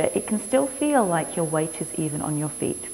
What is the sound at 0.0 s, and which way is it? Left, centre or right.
Speech, centre.